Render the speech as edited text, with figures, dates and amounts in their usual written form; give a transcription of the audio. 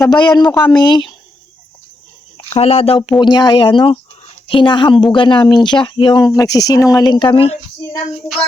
Sabayan mo kami. Kala daw po niya ay ano, hinahambugan namin siya. Yung nagsisinungaling kami. Sinambugan.